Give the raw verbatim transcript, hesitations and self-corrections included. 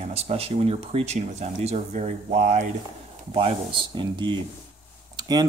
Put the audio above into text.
Especially when you're preaching with them. These are very wide Bibles indeed. And